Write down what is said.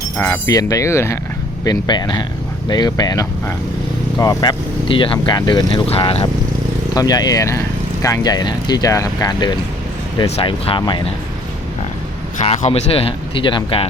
เปลี่ยน dryer นะฮะเป็นแปะนะฮะ dryer แปะเนาะ ก็แป๊บที่จะทำการเดินให้ลูกค้านะครับ ท่อยาแอร์นะฮะกลางใหญ่นะฮะที่จะทำการเดินเดินสายลูกค้าใหม่นะฮะ ขาคอมเพรสเซอร์ฮะที่จะทำการ